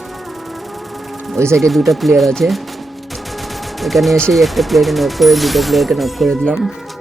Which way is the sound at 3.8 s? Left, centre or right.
Centre.